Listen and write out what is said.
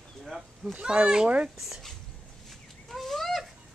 Fireworks.